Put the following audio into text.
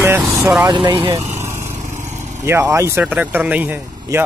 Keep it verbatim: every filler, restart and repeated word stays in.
में स्वराज नहीं है या आइसर ट्रैक्टर नहीं है या।